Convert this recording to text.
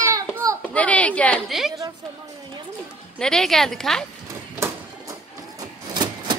Nereye geldik? Nereye geldik Alp?